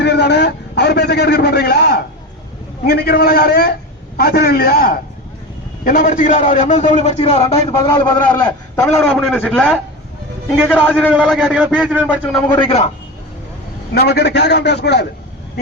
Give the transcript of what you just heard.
தானே, அவர் பேச்ச கேட்டுக்கிட்டு பண்றீங்களா? இங்க நிக்கிறவங்க யாரு? ஆசிரியர் இல்லையா? என்ன படிச்சுக்கிறார் அவர்? MSW படிச்சுக்கிறார் 2014-16 தமிழ்நாடு ஓபன் யூனிவர்சிட்டியில. இங்க இருக்கிற ஆசிரியர்கள் எல்லாம் கேட்டீங்கன்னா PhD படிச்சவங்க நம்ம கூட இருக்கிறான். நம்ம கிட்ட கேட்காம பேசக்கூடாது.